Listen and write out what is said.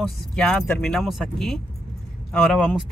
Ya terminamos aquí. Ahora vamos.